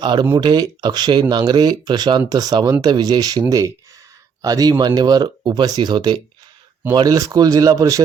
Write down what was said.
आडमुठे, अक्षय नांगरे, प्रशांत सावंत, विजय शिंदे आदी मान्यवर उपस्थित होते. मॉडेल स्कूल जिल्हा परिषद.